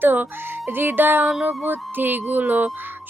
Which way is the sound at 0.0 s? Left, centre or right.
Right.